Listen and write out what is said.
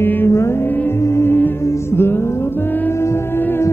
Erase the